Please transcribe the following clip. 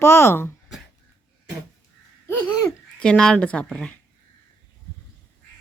போ. சரி, நான் ரெண்டு சாப்பிட்றேன்.